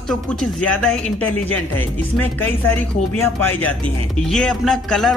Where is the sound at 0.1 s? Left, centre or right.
Centre.